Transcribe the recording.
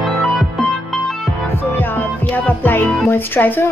So yeah, we have applied moisturizer.